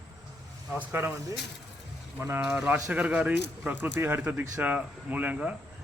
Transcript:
నమస్కారం అండి. మన రాజశేఖర్ గారి ప్రకృతి హరిత దీక్ష మూల్యంగా.